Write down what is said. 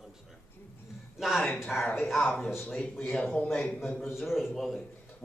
I'm sorry. Not entirely, obviously. We have homemade, Missouri is one of the